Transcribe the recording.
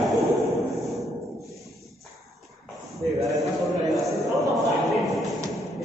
டேய், வேற என்ன சொல்றேன்?